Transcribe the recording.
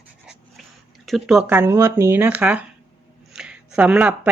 ชุดตัวกันงวดนี้นะคะ สำหรับ